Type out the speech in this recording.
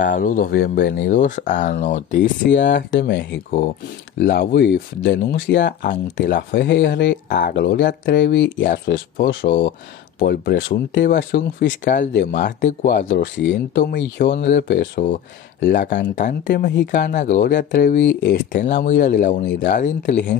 Saludos, bienvenidos a Noticias de México. La UIF denuncia ante la FGR a Gloria Trevi y a su esposo por presunta evasión fiscal de más de 400 millones de pesos. La cantante mexicana Gloria Trevi está en la mira de la Unidad de Inteligencia